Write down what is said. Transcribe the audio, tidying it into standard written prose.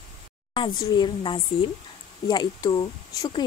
Nazril Nazim iaitu Syukri.